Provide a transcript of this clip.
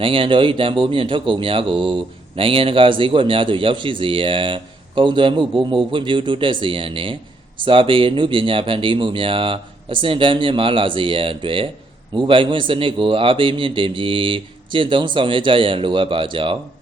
နိုင်ငံတော်၏တန်ဖိုးမြင့်ထုတ်ကုန်များကို နိုင်ငံတကာဈေးကွက်များသို့ရောက်ရှိစေရန် ကုန်သွယ်မှုပိုမိုဖွံ့ဖြိုးတိုးတက်စေရန်နှင့် စာပေအနုပညာဖန်တီးမှုများ အဆင့်တန်းမြင့်မားလာစေရန်အတွက် မူပိုင်ခွင့်စနစ်ကို အားပေးမြှင့်တင်ပြီး ကျင့်သုံးဆောင်ရွက်ကြရန်လိုအပ်ပါကြောင်း။